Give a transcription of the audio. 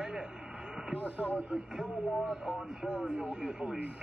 QSL is a Kilowatt, Ontario, Italy.